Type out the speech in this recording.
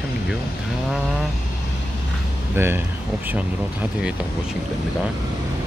캡류 다 네, 옵션으로 다 되어 있다고 보시면 됩니다.